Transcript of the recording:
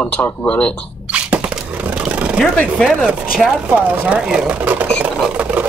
Want to talk about it. You're a big fan of Chad Files, aren't you? Shut up.